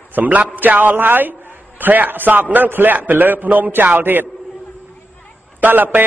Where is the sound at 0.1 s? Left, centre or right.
Right.